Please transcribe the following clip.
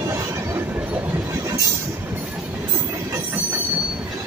(no speech)